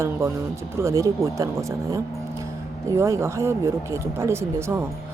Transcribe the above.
거는 지금 뿌리가 내리고 있다는 거잖아요. 이 아이가 하엽이 이렇게 좀 빨리 생겨서.